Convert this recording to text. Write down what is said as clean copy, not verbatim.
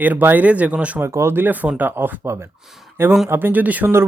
এর বাইরে যে কোনো সময় কল দিলে ফোনটা অফ পাবেন। এবং আপনি যদি সুন্দর।